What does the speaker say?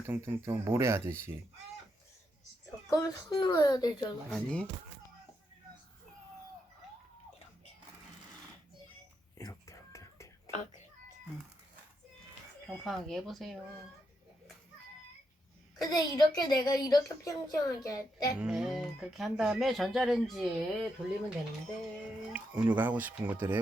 퉁퉁퉁 모래하듯이. 그럼 손으로 해야 되잖아. 아니. 이렇게 이렇게 이렇게. 아, 그래. 평평하게 해보세요. 근데 이렇게 내가 이렇게 평평하게 할 때. 네, 그렇게 한 다음에 전자레인지에 돌리면 되는데. 온유가 하고 싶은 것들.